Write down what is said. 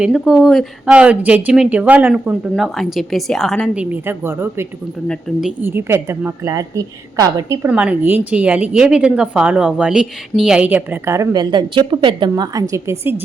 ఎందుకు జడ్జిమెంట్ ఇవ్వాలనుకుంటున్నావు అని చెప్పేసి ఆనంది మీద గొడవ పెట్టుకుంటున్నట్టుంది. ఇది పెద్దమ్మ క్లారిటీ. కాబట్టి ఇప్పుడు మనం ఏం చేయాలి, ఏ విధంగా ఫాలో అవ్వాలి, నీ ఐడియా ప్రకారం వెళ్దాం చెప్పు పెద్దమ్మ అని చెప్పేసి.